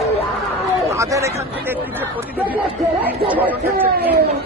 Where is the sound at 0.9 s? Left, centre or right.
Centre.